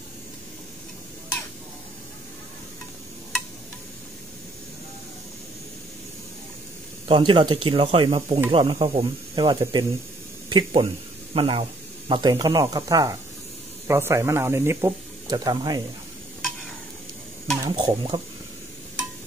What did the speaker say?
ตอนที่เราจะกินเราค่อยมาปรุงอีกรอบนะครับผมไม่ว่าจะเป็นพริกป่นมะนาวมาเติมข้างนอกครับถ้า เราใส่มะนาวในนี้ปุ๊บจะทำให้ น้ำขมครับ